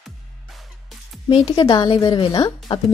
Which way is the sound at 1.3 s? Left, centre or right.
Centre.